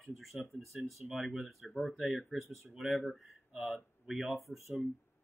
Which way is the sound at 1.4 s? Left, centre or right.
Centre.